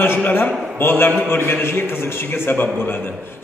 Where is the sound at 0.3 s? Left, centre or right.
Left.